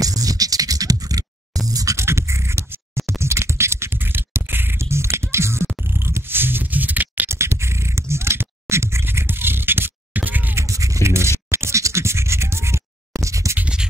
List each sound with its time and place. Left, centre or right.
0.0 s beatboxing: right
1.7 s music: right
2.0 s a sound: right
7.2 s scratch: right
10.7 s a sound: right
11.5 s scratch: right
13.2 s scratch: right